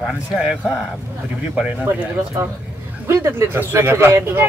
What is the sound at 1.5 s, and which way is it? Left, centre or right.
Speech, centre.